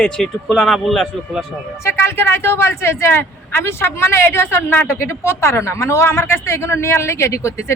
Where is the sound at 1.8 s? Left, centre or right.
Left.